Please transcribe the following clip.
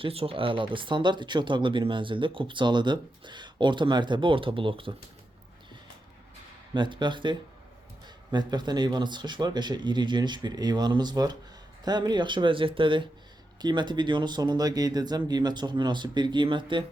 Çox əladır. Standart iki otaqlı bir mənzildir. Kupçalıdır. Orta mərtəbə, orta blokdur. Mətbəxdir. Mətbəxdən eyvana çıxış var. Qəşəng iri, geniş bir eyvanımız var. Təmiri yaxşı vəziyyətdədir. Qiyməti videonun sonunda qeyd edəcəm. Qiymət çox münasib bir qiymətdir.